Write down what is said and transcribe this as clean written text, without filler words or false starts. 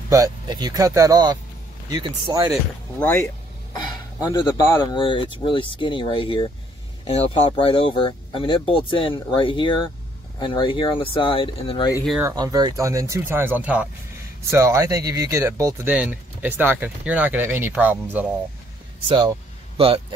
But if you cut that off, you can slide it right under the bottom where it's really skinny right here, and it'll pop right over. I mean, it bolts in right here and right here on the side, and then right here on and then two times on top. So I think if you get it bolted in, you're not gonna have any problems at all. So, but